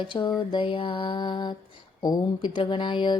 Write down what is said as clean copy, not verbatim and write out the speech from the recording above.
प्रचोदयात्. ॐ पितृगणाय.